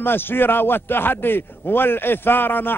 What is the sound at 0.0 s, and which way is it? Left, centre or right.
A man's voice, left.